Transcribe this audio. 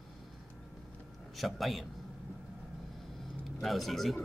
Shabam. That was easy.